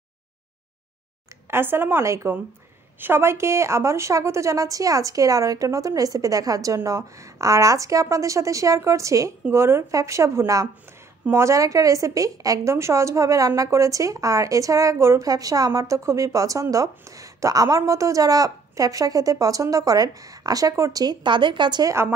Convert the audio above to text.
আসসালামু আলাইকুম, সবাইকে আবারও স্বাগত জানাচ্ছি আজকের আরও একটা নতুন রেসিপি দেখার জন্য। আর আজকে আপনাদের সাথে শেয়ার করছি গরুর ফ্যাপসা ভুনা। মজার একটা রেসিপি, একদম সহজভাবে রান্না করেছি। আর এছাড়া গরুর ফ্যাপসা আমার তো খুবই পছন্দ, তো আমার মতো যারা ফ্যাপসা খেতে পছন্দ করেন আশা করছি তাদের কাছে আমার